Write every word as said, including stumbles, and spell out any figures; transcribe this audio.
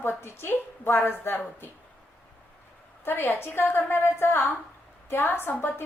संपत्तीची वारसदार होती. तर याचिका करणाऱ्याचा त्या संपत्ती.